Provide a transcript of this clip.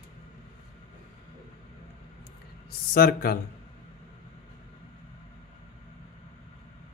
Circle.